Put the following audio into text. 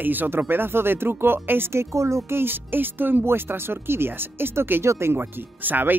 Otro pedazo de truco es que coloquéis esto en vuestras orquídeas, esto que yo tengo aquí. ¿Sabéis?